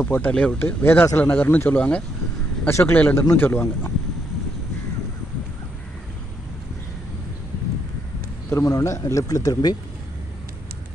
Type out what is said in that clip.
போட்ட லேஅவுட்டு வேதாசல நகர்னு சொல்லுவாங்க, அசோக் லேலண்டர்னு சொல்லுவாங்க. திரும்பினோடனே லெஃப்டில் திரும்பி.